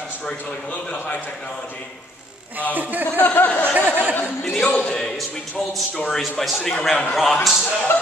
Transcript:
Storytelling, a little bit of high technology. In the old days, we told stories by sitting around rocks.